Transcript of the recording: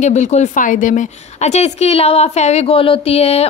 बिल्कुल फ़ायदे में। अच्छा, इसके अलावा फेविकोल होती है।